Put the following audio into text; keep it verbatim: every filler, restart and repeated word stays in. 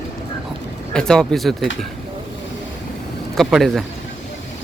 ह्याचं ऑफिस होतं ते कपड्याचं.